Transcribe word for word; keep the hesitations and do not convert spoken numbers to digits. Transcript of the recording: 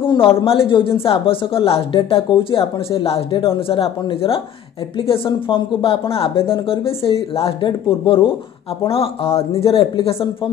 Normally ଯେଉଁ ଜିନିଷ ଆବଶ୍ୟକ, ଲାଷ୍ଟ ଡେଟ୍ଟା କହୁଛି। ଆପଣ ସେଇ ଲାଷ୍ଟ ଡେଟ୍ ଅନୁସାରେ ଆପଣ ନିଜର ଆପ୍ଲିକେସନ୍ ଫର୍ମକୁ ବା ଆପଣ ଆବେଦନ କରିବେ। ସେଇ ଲାଷ୍ଟ ଡେଟ୍ ପୂର୍ବରୁ ଆପଣ ନିଜର ଆପ୍ଲିକେସନ୍ ଫର୍ମ।